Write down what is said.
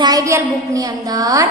Ideal બુકની અંદર.